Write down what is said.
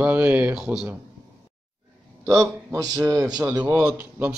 כבר חוזר. טוב, כמו שאפשר לראות, לא.